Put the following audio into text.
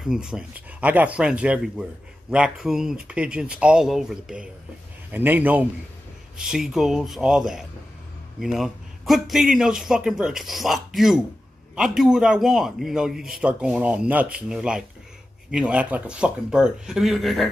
Raccoon friends. I got friends everywhere. Raccoons, pigeons, all over the Bay Area. And they know me. Seagulls, all that. You know? Quit feeding those fucking birds. Fuck you. I do what I want. You know, you just start going all nuts and they're like, you know, act like a fucking bird.